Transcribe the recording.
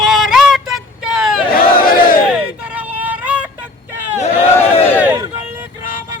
ಹೋರಾಟಕ್ಕೆ, ರೈತರ ಹೋರಾಟಕ್ಕೆ, ಕೂರ್ಗಳ್ಳಿ ಗ್ರಾಮ.